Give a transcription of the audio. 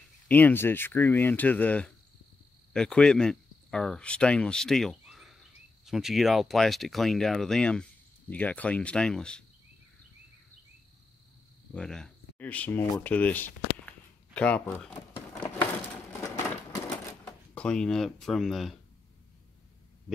Ends that screw into the equipment are stainless steel. So once you get all the plastic cleaned out of them, you got clean stainless. But here's some more to this copper clean up from the.